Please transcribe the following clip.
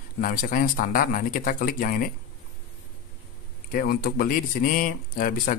Nah, misalkan yang standar, nah ini kita klik yang ini. Oke, untuk beli di sini bisa.